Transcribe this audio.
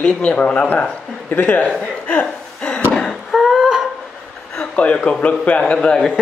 Menyebarkan apa? Gitu ya. Kok ya goblok banget aku.